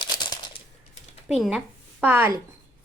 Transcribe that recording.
പിന്നെ പാൽ.